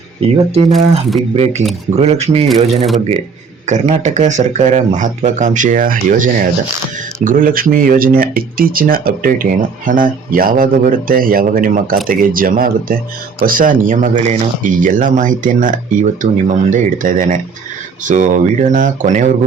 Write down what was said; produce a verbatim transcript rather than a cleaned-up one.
ಇವತ್ತಿನ big breaking Gruhalakshmi ಯೋಜನೆ ಬಗ್ಗೆ. ಕರ್ನಾಟಕ ಸರ್ಕಾರ ಮಹತ್ವಾಕಾಂಕ್ಷೆಯ ಯೋಜನೆಯಾದ ಗೃಹಲಕ್ಷ್ಮಿ ಯೋಜನೆಯ ಇತ್ತೀಚಿನ ಅಪ್ಡೇಟ್ ಏನು, ಹಣ ಯಾವಾಗ ಬರುತ್ತೆ, ಯಾವಾಗ ನಿಮ್ಮ ಖಾತೆಗೆ ಜಮಾ ಆಗುತ್ತೆ, ಹೊಸ ನಿಯಮಗಳೇನು, ಈ ಎಲ್ಲ ಮಾಹಿತಿಯನ್ನು ಇವತ್ತು ನಿಮ್ಮ ಮುಂದೆ ಇಡ್ತಾ ಇದ್ದೇನೆ. ಸೊ ವಿಡಿಯೋನ ಕೊನೆಯವರೆಗೂ.